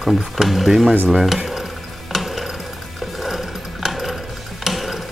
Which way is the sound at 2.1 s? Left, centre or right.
Centre.